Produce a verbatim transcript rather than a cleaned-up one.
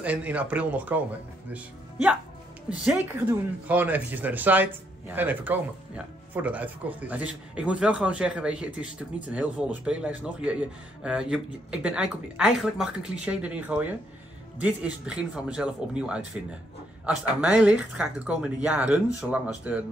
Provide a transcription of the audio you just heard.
En in april nog komen. Dus Ja, zeker doen. Gewoon eventjes naar de site Ja. en even komen. Ja. Voordat het uitverkocht is. Maar het is, ik moet wel gewoon zeggen, weet je, het is natuurlijk niet een heel volle speellijst nog. Je, je, eh, je, je- ik ben eigenlijk, op, eigenlijk mag ik een cliché erin gooien. Dit is het begin van mezelf opnieuw uitvinden. Als het aan mij ligt, ga ik de komende jaren, zolang als de